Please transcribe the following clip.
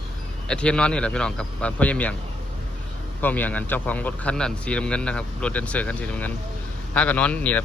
ไอเทียนนอนนี่แหละพี่น้องกับพ่อเมียง พ่อเมียงกันเจ้าของรถคันนั้นสีน้ำเงินนะครับรถแดนเซอร์คันสีน้ำเงิน พากันนอนนี่แหละ